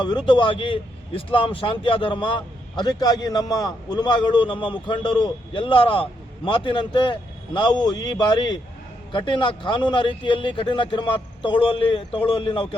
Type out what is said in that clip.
ವಿರುದ್ಧವಾಗಿ ಇಸ್ಲಾಂ ಶಾಂತಿಯ ಧರ್ಮ. ಅದಕ್ಕಾಗಿ ನಮ್ಮ ಉಲಮಾಗಳು, ನಮ್ಮ ಮುಖಂಡರು ಎಲ್ಲರ ಮಾತಿನಂತೆ ನಾವು ಈ ಬಾರಿ ಕಠಿಣ ಕಾನೂನ ರೀತಿಯಲ್ಲಿ ಕಠಿಣ ಕ್ರಮ ತಗೊಳ್ಳುವಲ್ಲಿ ನಾವು.